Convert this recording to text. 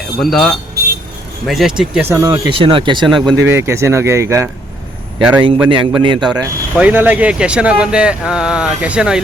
ಬಂದು ಮೆಜೆಸ್ಟಿಕ್ ಕೆಸಿನೋಗೆ ಬಂದಿವಿ. ಕೆಸಿನೋಗೆ ಈಗ ಯಾರೋ ಹಿಂಗೆ ಬನ್ನಿ ಹಂಗೆ ಬನ್ನಿ ಅಂತವ್ರೆ. ಫೈನಲಾಗಿ ಕೆಸಿನೋಗೆ ಬಂದೆ. ಕೆಸಿನೋ.